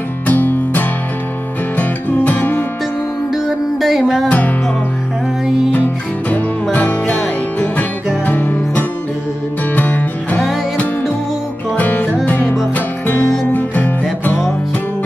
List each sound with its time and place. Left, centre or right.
0.3 s music: left
3.8 s music: centre
6.3 s music: left
8.3 s music: left
11.7 s music: left